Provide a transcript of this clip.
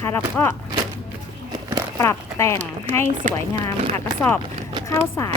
เราก็ ปรับแต่งให้สวยงามค่ะกระสอบข้าวสาร